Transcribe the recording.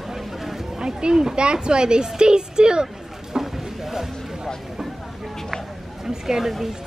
I think that's why they stay still. I'm scared of these.